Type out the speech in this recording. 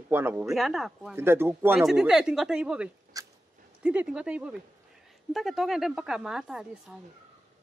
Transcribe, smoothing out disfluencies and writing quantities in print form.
Gokwana bobe. Tiga ndakwana. Tintageti gokwana bobe. Inche Tintageti ngotebie bobe. Tintageti ngotebie bobe. Ntagete ogende mpaka maate aria esare.